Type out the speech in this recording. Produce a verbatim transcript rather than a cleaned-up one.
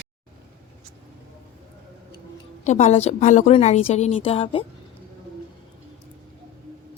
এটা ভালো ভালো করে নাড়িয়ে চাড়িয়ে নিতে হবে।